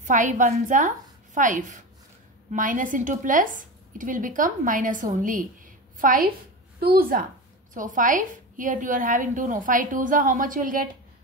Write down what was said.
5 ones are 5. Minus into plus, it will become minus only. 5 twos are. So 5, here you are having 2, no, 5 twos are, how much you will get?